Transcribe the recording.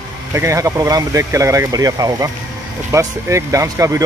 लेकिन यहाँ का प्रोग्राम देख के लग रहा है कि बढ़िया था होगा। बस एक डांस का वीडियो।